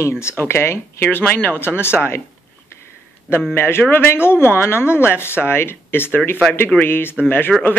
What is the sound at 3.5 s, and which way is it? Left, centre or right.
Speech, left.